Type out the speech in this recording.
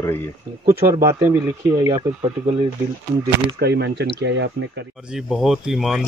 रही है। कुछ और बातें भी लिखी है या फिर पर्टिकुलरली इन डिजीज़ का ही मेंशन किया है आपने? जी बहुत ईमान।